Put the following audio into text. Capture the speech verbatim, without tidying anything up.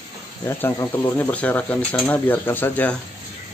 Ya, cangkang telurnya berserakan di sana, biarkan saja.